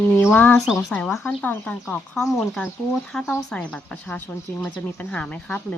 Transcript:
นี้ว่าสงสัยว่าขั้นตอนการกรอกข้อมูลการกู้ถ้าต้องใส่บัตรประชาชนจริงมันจะมีปัญหาไหมครับหรือ